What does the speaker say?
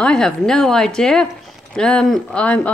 I have no idea. I'm